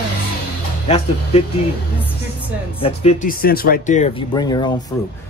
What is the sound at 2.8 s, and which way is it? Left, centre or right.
Speech, left.